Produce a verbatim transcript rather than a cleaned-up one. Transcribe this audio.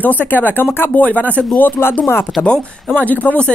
Então você quebra a cama, acabou, ele vai nascer do outro lado do mapa, tá bom? É uma dica pra você.